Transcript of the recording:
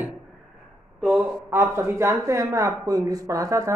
तो आप सभी जानते हैं, मैं आपको इंग्लिश पढ़ाता था।